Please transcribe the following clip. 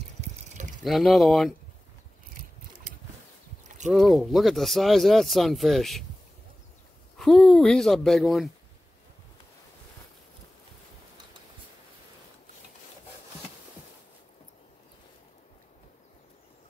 Got another one. Oh, look at the size of that sunfish. Whew, he's a big one.